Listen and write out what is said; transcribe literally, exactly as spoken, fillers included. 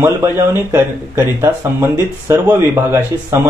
अंमलबजावणी करिता संबंधित सर्व विभागाशी सम.